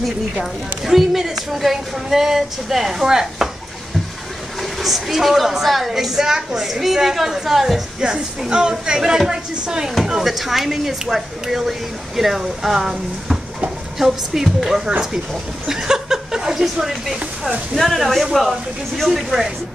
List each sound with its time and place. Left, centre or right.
0.4 s a woman's voice: centre
4.6 s a woman's voice: centre
8.0 s a woman's voice: centre
17.7 s speech: centre